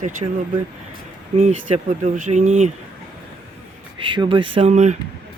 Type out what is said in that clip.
Вистачило би місця по довжині, щоби саме.